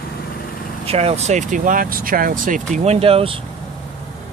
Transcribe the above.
Child safety locks, child safety windows.